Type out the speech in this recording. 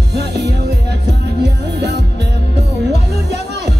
เอียเวียชาติยังดำเนมโดวัยรุ่นยังไง